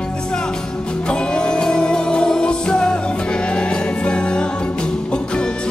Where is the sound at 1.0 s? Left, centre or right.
Centre.